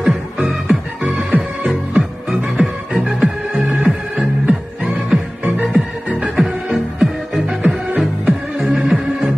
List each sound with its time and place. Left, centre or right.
0.0 s music: centre
1.0 s music: right
5.4 s music: right
6.3 s music: centre